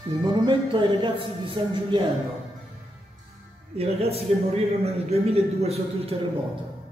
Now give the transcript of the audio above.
Il monumento ai ragazzi di San Giuliano, i ragazzi che morirono nel 2002 sotto il terremoto.